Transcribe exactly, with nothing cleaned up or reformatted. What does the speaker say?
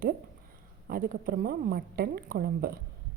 அதுக்கப்புறமா மட்டன் குழம்பு.